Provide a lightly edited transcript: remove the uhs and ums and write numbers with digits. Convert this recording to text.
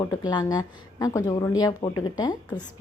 போட்டுக்கலாங்க. நான் கொஞ்சம் உருண்டையாக போட்டுக்கிட்டேன். கிறிஸ்பி.